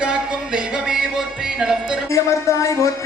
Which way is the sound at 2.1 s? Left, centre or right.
Left.